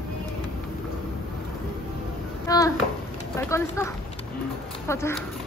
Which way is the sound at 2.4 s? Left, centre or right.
Centre.